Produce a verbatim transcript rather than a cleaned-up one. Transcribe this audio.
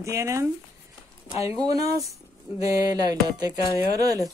Tienen algunos de la Biblioteca de Oro de los